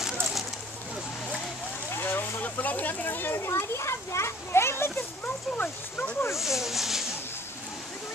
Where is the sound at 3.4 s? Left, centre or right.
Left.